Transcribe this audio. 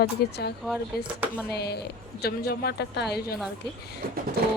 আজকে চা খাওয়ার বেশ মানে জমজমাট একটা আয়োজন আর কি। তো।